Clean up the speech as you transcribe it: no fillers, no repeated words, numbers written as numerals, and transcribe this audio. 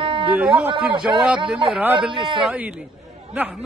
ليعطي الجواب للإرهاب الإسرائيلي. نحن.